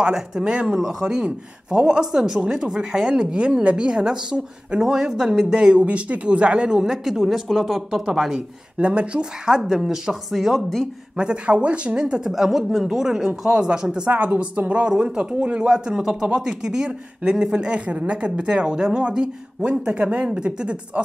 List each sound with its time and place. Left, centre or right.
0.0 s a woman's voice: centre
8.7 s speech: right
9.6 s speech: centre
11.1 s speech: right
12.3 s a woman's voice: centre
14.1 s speech: right